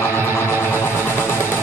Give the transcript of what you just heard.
(no speech)